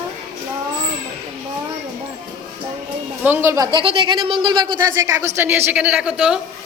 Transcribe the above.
মঙ্গলবার। দেখো তো এখানে মঙ্গলবার কোথায় আছে, কাগজটা নিয়ে সেখানে রাখো তো।